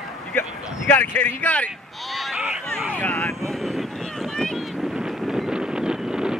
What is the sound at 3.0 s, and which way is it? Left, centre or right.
Speech, left.